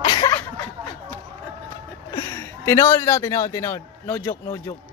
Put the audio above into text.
Tinuod daw, tinuod, tinuod. No joke, no joke.